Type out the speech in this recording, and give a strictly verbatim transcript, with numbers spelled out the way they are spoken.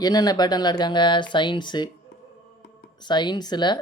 என்னென்ன பேட்டர்னில் இருக்காங்க? சயின்ஸு, சயின்ஸில்.